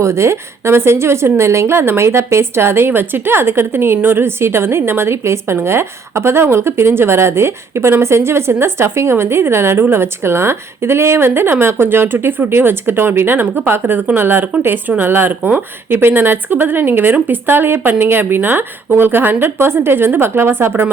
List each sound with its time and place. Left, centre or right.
0.0 s a woman's voice: right